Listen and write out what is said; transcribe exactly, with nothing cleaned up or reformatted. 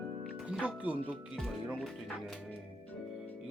금도끼, 은도끼 막 이런 것도 있네.